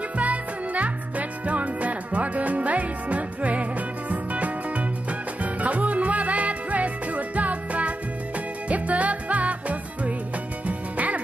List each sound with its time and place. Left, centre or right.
0.2 s music: right